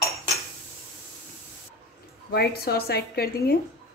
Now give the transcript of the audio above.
White sauce add कर देंगे।